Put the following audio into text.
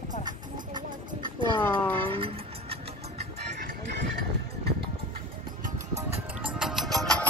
Wow.